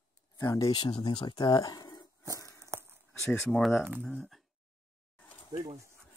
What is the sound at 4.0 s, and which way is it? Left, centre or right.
Speech, centre.